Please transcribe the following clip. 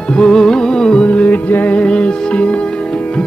फूल जैसी।